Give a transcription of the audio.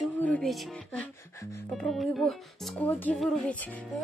Вырубить. Попробую его с кулаки вырубить.